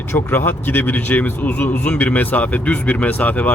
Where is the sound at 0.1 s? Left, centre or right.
Left.